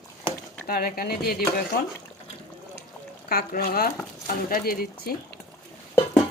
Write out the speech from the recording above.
তার এখানে দিয়ে দিব এখন কাঁকরোলা আলুটা দিয়ে দিচ্ছি।